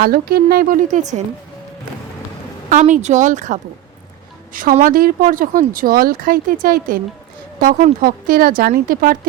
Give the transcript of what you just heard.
বালকের ন্যায় বলিতেছেন, আমি জল খাব। সমাধির পর যখন জল খাইতে চাইতেন তখন ভক্তেরা জানিতে পারতেন।